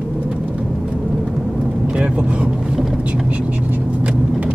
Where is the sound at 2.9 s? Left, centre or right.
Right.